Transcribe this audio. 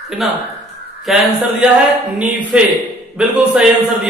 ठीक ना। क्या आंसर दिया है? नीफे, बिल्कुल सही आंसर दिया।